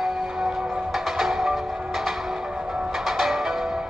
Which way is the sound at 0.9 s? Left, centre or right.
Centre.